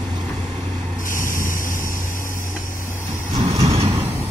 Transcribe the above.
(no speech)